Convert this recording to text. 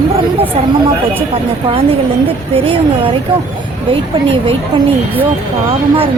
ரொம்ப ரொம்ப சிரமமாக போச்சு. பாருங்கள், குழந்தைகள்லேருந்து பெரியவங்க வரைக்கும் வெயிட் பண்ணி வெயிட் பண்ணி ஐயோ பாவமாக இருந்துச்சு.